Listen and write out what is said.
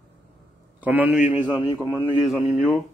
Kòman nou ye mezanmi? Kòman nou ye zanmi m yo?